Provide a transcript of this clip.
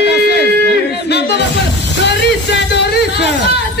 Doris, Doris.